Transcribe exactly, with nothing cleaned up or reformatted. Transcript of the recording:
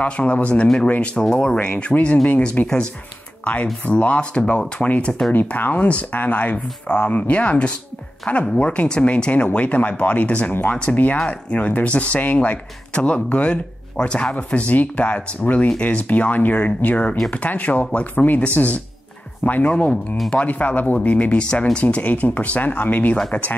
Levels in the mid-range to the lower range. Reason being is because I've lost about twenty to thirty pounds, and I've, um, yeah, I'm just kind of working to maintain a weight that my body doesn't want to be at. You know, there's this saying like to look good or to have a physique that really is beyond your, your, your potential. Like for me, this is my normal body fat level would be maybe seventeen to eighteen percent. I'm maybe like a ten.